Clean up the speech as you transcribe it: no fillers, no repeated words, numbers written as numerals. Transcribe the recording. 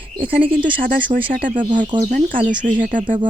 এখানে কিন্তু সাদা সরিষাটা ব্যবহার করবেন, কালো সরিষাটা ব্যবহার।